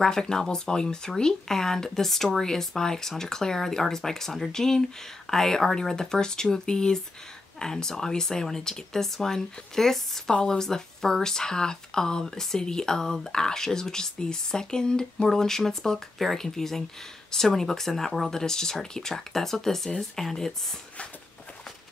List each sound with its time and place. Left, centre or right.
0.0 s speech: centre